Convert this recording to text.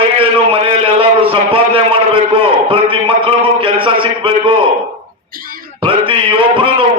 ಮಹಿಳೆನು ಮನೆಯಲ್ಲಿ ಎಲ್ಲರೂ ಸಂಪಾದನೆ ಮಾಡಬೇಕು, ಪ್ರತಿ ಮಕ್ಕಳಿಗೂ ಕೆಲಸ ಸಿಗ್ಬೇಕು, ಪ್ರತಿಯೊಬ್ರು.